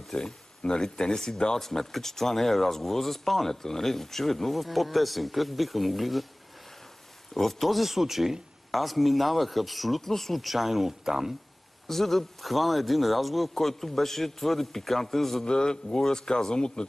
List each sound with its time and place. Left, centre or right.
0.1 s speech: centre
7.3 s speech: centre
11.9 s speech: centre
15.4 s speech: left